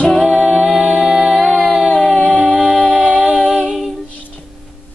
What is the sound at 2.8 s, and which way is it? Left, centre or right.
Music, centre.